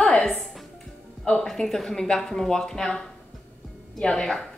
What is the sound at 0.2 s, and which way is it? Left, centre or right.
Music, centre.